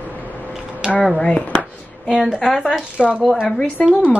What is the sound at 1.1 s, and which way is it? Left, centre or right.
Speech, left.